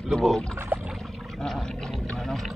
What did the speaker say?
Lubog. Ano?